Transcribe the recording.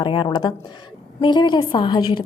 പറയാറുള്ളത്. നിലവിലെ സാഹചര്യത്തിൽ.